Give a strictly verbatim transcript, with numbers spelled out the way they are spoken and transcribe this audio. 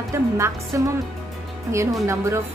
The maximum you know number of.